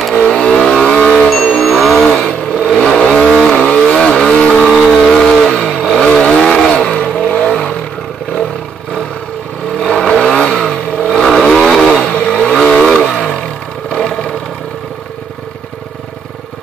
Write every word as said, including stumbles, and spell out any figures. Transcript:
(no speech)